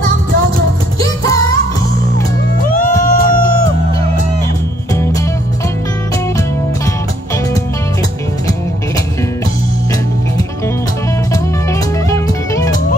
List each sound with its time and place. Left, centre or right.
2.7 s music: left
4.9 s music: centre
11.7 s music: centre